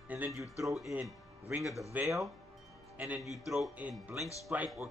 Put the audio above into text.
And then you throw in Ring of the Veil, and then you throw in Blinkstrike or